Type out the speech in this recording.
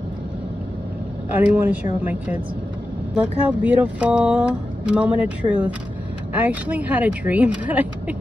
I don't even want to share with my kids. Look how beautiful. Moment of truth. I actually had a dream that I